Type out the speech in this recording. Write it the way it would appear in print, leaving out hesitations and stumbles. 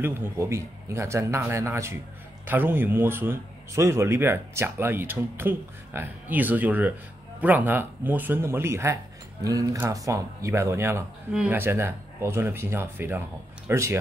流通货币，你看咱拿来拿去，它容易磨损，所以说里边加了一层铜，哎，意思就是不让它磨损那么厉害。你看放100多年了，你看现在保存的品相非常好，而且。